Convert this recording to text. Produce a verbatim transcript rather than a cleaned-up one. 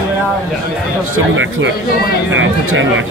Some of that clip, and I'll pretend like.